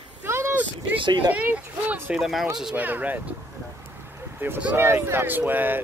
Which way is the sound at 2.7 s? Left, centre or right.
Right.